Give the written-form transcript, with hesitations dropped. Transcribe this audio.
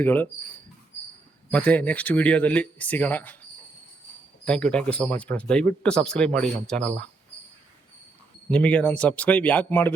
ಮತ್ತು ನೆಕ್ಸ್ಟ್ ವಿಡಿಯೋದಲ್ಲಿ ಸಿಗೋಣ. Thank you, thank you so much, friends. ದಯವಿಟ್ಟು ಸಬ್ಸ್ಕ್ರೈಬ್ ಮಾಡಿ ನಮ್ಮ ಚಾನಲ್ನ. ನಿಮಗೆ ನಾನು ಸಬ್ಸ್ಕ್ರೈಬ್ ಯಾಕೆ ಮಾಡಬೇಕು?